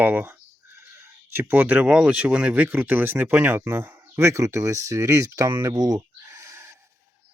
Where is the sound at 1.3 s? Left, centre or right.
Right.